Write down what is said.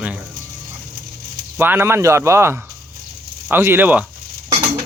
นี่ ว่าน้ำมันหยอดบ่ เอาสิเลยบ่